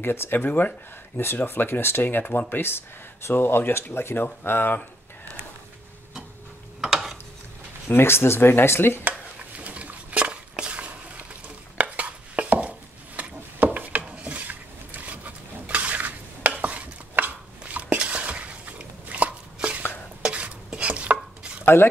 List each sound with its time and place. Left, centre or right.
0.0 s speech: left
0.4 s speech: left
1.1 s speech: left
6.8 s mechanisms: centre
7.9 s speech: left
9.6 s dishes: right
11.8 s chopping: right
13.6 s wood: right
17.7 s a sound: right
20.2 s chopping: right